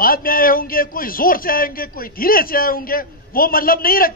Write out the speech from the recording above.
बाद में आए होंगे, कोई जोर से आए होंगे, कोई धीरे से आए होंगे, वो मतलब नहीं रखता।